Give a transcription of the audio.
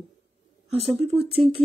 And some people thinking.